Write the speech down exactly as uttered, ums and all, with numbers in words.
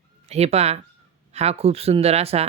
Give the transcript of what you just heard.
हे पहा, हा खूप सुंदर असा.